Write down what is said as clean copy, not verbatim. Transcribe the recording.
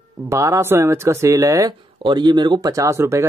1200 mAh का cell है और ये मेरे को 50 रुपए का।